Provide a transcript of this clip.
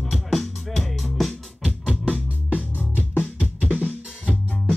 Twee.